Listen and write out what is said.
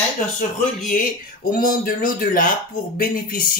Doit se relier au monde de l'au-delà pour bénéficier.